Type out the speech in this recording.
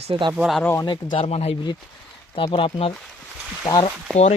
তারপর আরও অনেক জার্মান হাইব্রিড, তারপর আপনার তারপরে।